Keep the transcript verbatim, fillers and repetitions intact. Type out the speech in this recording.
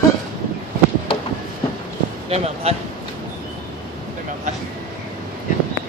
有冇問題？有冇問題？